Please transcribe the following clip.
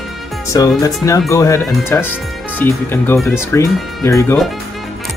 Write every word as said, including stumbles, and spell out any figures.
So let's now go ahead and test, see if we can go to the screen. There you go.